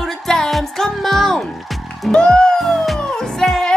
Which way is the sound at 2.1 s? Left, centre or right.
Centre.